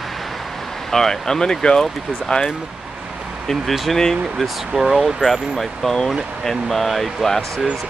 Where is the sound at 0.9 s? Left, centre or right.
Centre.